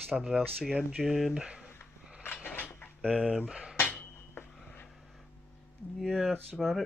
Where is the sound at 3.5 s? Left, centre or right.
Centre.